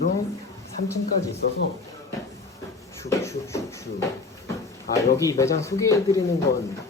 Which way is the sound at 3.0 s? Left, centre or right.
Centre.